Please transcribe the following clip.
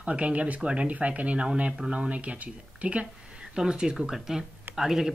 और कहेंगे अब इसको आइडेंटिफाई करें, नाउन है, प्रोनाउन है, क्या चीज़ है, ठीक है। तो हम उस चीज़ को करते हैं, आगे जाके।